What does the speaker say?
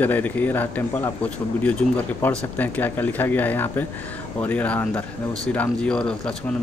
देखिए ये रहा टेम्पल, आपको वीडियो जूम करके पढ़ सकते हैं क्या क्या लिखा गया है यहाँ पे। और ये रहा अंदर श्री राम जी और लक्ष्मण।